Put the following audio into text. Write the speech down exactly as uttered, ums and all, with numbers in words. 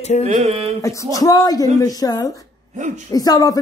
It's trying, Michelle. Hooch. Is that having